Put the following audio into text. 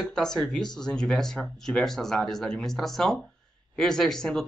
Executar serviços em diversas áreas da administração, exercendo